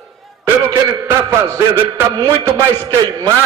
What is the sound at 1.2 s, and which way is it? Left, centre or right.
A man's voice, right.